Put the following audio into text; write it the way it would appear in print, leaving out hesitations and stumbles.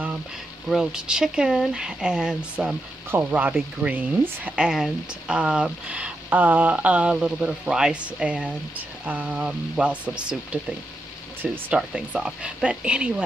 grilled chicken and some kohlrabi greens and a little bit of rice and well, some soup to start things off. But anyway,